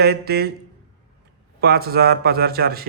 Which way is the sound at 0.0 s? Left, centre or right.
Right.